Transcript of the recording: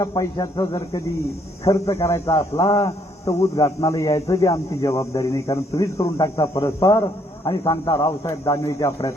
पैशाचा जर कधी खर्च करायचा असला तर उद्घाटनाला यायचं बी आमची जबाबदारी नाही, कारण तुम्हीच करून टाकता परस्पर आणि सांगता रावसाहेब दानवेच्या प्रयत्न.